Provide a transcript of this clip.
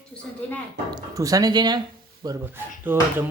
Tuition જઈને આવ્યો? ટ્યુશને જઈને આવ્યો, બરોબર. તો.